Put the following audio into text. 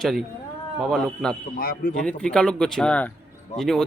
বাবা লোকনাথ, যিনি ত্রিকালজ্ঞ ছিলেন, যিনি।